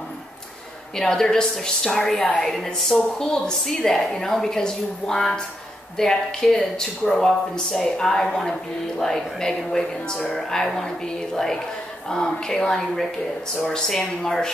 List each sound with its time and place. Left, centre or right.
0.9 s a woman's voice: centre